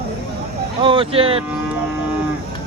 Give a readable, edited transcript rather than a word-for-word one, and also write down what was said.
हो शेठ.